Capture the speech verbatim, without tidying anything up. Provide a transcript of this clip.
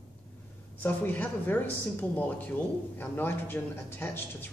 So if we have a very simple molecule, our nitrogen attached to